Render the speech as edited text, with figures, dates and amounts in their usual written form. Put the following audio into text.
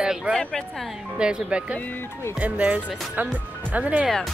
Deborah. Deborah time. There's Rebecca. And there's Andrea.